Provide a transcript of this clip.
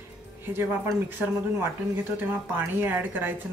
हे जेव्हा आपण मिक्सरमधून वाटून घेतो तेव्हा पाणी ॲड करायचं.